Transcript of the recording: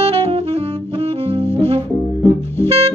(no speech)